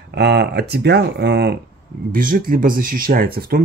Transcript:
От тебя бежит либо защищается, в том